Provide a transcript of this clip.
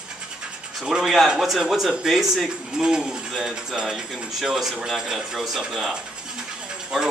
So what do we got? What's a basic move that you can show us that we're not going to throw something out? Or